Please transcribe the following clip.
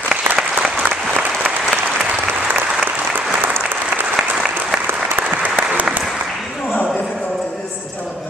You know how difficult it is to tell a